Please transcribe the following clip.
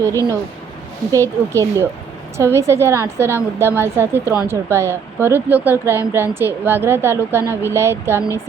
ચોરીનો ભેદ ઉકેલ્યો, 26,800ના મુદ્દામાલ સાથે ત્રણ ઝડપાયા. ભરૂચ લોકલ ક્રાઇમ બ્રાન્ચે વાગરા તાલુકાના વિલાયત ગામની.